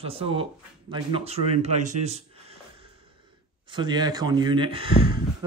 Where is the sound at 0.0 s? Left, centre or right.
Centre.